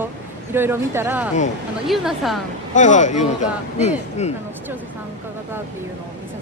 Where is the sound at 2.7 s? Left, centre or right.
Left.